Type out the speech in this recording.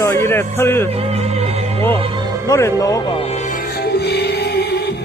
이래 털, 노래 나오고.